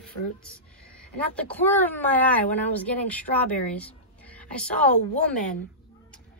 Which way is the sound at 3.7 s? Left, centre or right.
Centre.